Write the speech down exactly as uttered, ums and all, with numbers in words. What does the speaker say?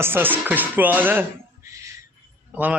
મસ્ત ખુશ્બુ આવે છે. અમારા.